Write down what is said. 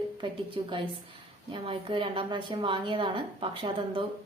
പറ്റിച്ചു ഗൈസ്. ഞാൻ മൈക്ക് രണ്ടാം പ്രാവശ്യം വാങ്ങിയതാണ്, പക്ഷെ അതെന്തോ.